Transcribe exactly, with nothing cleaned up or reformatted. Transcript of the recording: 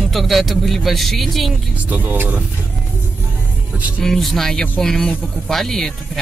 Ну, тогда это были большие деньги. сто долларов. Почти. Ну, не знаю, я помню, мы покупали, и это прям.